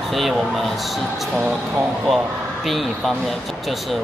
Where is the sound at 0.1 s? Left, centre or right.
Centre.